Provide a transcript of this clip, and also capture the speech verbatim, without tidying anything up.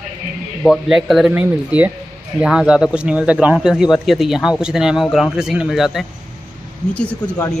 Black colour में ही मिलती है, यहाँ ज़्यादा कुछ नहीं मिलता। ग्राउंड क्लियरेंस की बात की तो यहाँ कुछ इतने हमें ग्राउंड क्लियरेंस देखने मिल जाते हैं। नीचे से कुछ गाड़ी।